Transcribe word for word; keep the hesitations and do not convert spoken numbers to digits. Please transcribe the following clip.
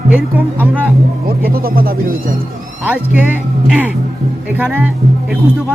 এরকম আমরা মোট কত দফা দাবি রয়েছে আজকে? আজকে এখানে একুশ দফা।